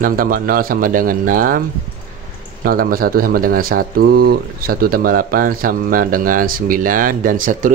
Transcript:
6 tambah 0 sama dengan 6, 0 tambah 1 sama dengan 1, 1 tambah 8 sama dengan 9, dan seterusnya.